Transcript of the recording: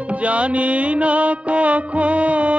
জানি না কখন।